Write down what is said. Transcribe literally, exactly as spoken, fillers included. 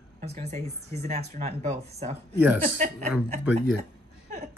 I was gonna say he's, he's an astronaut in both, so. Yes, um, but yeah.